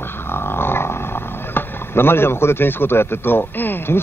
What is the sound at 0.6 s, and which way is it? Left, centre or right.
Roaring cats, left.